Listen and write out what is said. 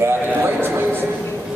Gavin Rates, please.